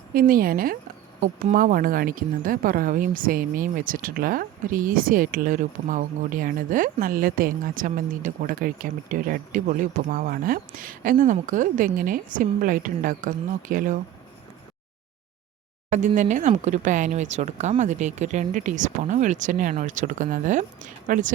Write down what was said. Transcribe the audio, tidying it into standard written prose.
ഇന്ന് ഞാൻ ഉപ്പുമാവാണ് കാണിക്കുന്നത്. റവയും സേമിയയും വെച്ചിട്ടുള്ള ഒരു ഈസി ആയിട്ടുള്ള ഒരു ഉപ്പുമാവും കൂടിയാണിത്. നല്ല തേങ്ങാ ചമ്മന്തിന്റെ കൂടെ കഴിക്കാൻ പറ്റിയ ഒരു അടിപൊളി ഉപ്പുമാവാണ്. എന്ന് നമുക്ക് ഇതെങ്ങനെ സിമ്പിളായിട്ട് ഉണ്ടാക്കാമെന്ന് നോക്കിയാലോ. ആദ്യം തന്നെ നമുക്കൊരു പാൻ വെച്ച് കൊടുക്കാം. അതിലേക്ക് 2 ടീസ്പൂണ് വെളിച്ചെണ്ണയാണ് ഒഴിച്ചു കൊടുക്കുന്നത്. വെളിച്ചെണ്ണ.